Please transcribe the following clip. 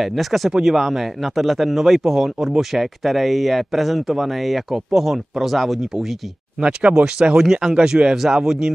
Dneska se podíváme na tenhle ten nový pohon od Bosche, který je prezentovaný jako pohon pro závodní použití. Značka Bosch se hodně angažuje v závodním